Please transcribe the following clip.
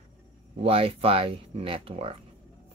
Wi-Fi network.